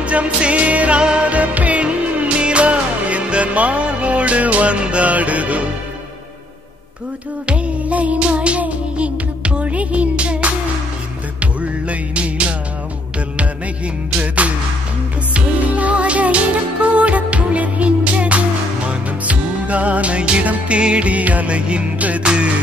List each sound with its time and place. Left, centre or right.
0.0 s music: right
7.4 s music: right
14.2 s music: right
22.2 s music: right